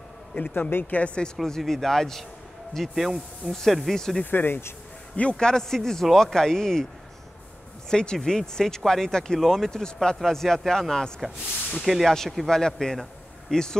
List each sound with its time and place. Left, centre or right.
0.3 s speech: left
0.7 s speech: left
0.9 s speech: left
1.4 s speech: centre
4.3 s speech: left
5.3 s speech: centre
7.9 s speech: centre
11.1 s speech: centre
12.4 s speech: centre